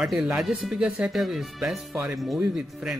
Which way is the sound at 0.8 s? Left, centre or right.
Centre.